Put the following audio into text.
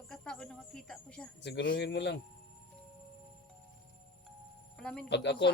Pagkataon na makita ko siya. Siguruhin mo lang. Pag Alamin ko kung ako.